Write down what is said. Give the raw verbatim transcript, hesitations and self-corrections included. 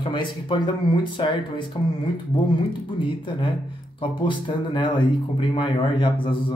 É uma isca que pode dar muito certo, uma isca muito boa, muito bonita, né? Tô apostando nela aí, comprei maior já para as.